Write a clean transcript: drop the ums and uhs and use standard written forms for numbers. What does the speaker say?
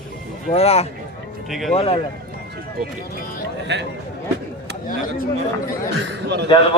बोला. ठीक आहे. बोला. ओके.